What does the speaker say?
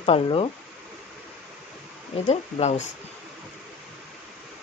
பல்லு, இது ப்ளவுஸ்.